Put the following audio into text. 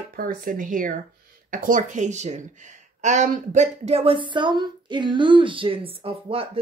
Person here, a Caucasian. But there was some illusions of what